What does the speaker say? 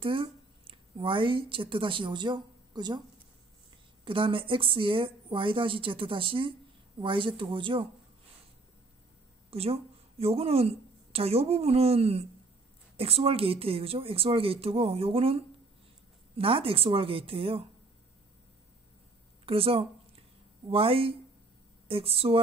Y, Z 다시 오죠. 그죠? 그 다음에 X에 Y 다시 Z 다시 YZ 오죠. 그죠? 요거는, 자, 요 부분은 XOR 게이트예요. 그죠? XOR 게이트고, 요거는 not XOR 게이트예요. 그래서 Y, XOR.